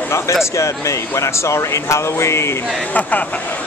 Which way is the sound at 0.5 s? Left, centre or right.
Left.